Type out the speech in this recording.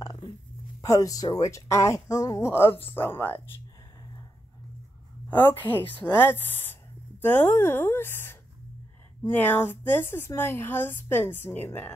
poster, which I love so much. Okay, so that's those. Now, this is my husband's new mat.